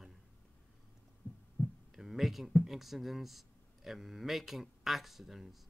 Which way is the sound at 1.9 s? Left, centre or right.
Centre.